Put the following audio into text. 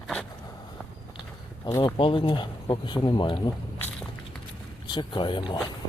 Але опалення поки що немає. Ну, чекаємо.